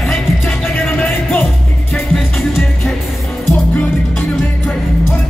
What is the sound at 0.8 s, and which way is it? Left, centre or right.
Music, left.